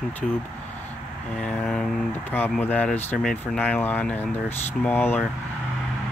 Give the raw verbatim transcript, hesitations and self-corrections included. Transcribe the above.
Tube, and the problem with that is they're made for nylon and they're smaller.